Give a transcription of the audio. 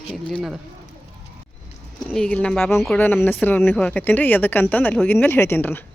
ಇಲ್ಲಿನದ. ಈಗ ಇಲ್ಲಿ ನಮ್ಮ ಬಾಬಾನ್ ಕೂಡ ನಮ್ಮ ನಸ್ರ ಮನೆಗೆ ಹೋಗಕತ್ತೀನಿ ರೀ. ಎದಕ್ಕಂತಂದು ಅಲ್ಲಿ ಹೋಗಿದ್ಮೇಲೆ ಹೇಳ್ತೀನಿ ರೀ ನಾ.